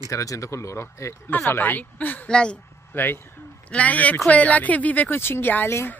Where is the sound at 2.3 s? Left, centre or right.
Centre.